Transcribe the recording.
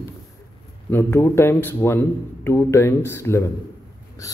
Now 2 times 1, 2 times 11.